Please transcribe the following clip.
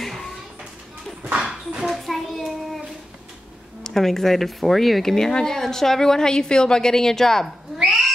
I'm so excited. I'm excited for you. Give me a hug. And show everyone how you feel about getting your job.